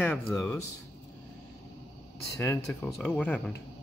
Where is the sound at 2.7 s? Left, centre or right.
Centre.